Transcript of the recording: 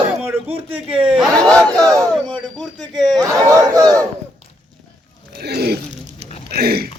Remote గుర్తుకే, remote గుర్తుకే.